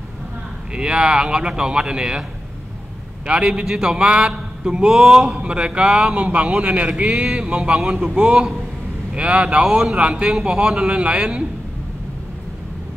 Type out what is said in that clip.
Iya, anggaplah tomat ini ya. Dari biji tomat tumbuh, mereka membangun energi, membangun tubuh, ya, daun, ranting, pohon, dan lain-lain.